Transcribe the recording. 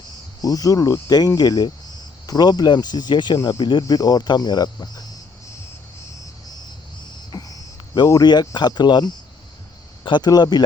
Huzurlu, dengeli, problemsiz yaşanabilir bir ortam yaratmak. Ve oraya katılan, katılabilen.